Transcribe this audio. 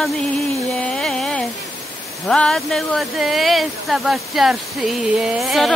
Mi je, hladne vode sa Baščaršije.